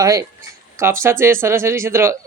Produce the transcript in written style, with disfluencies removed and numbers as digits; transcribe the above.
आहे. कापसाचे सरासरी क्षेत्र.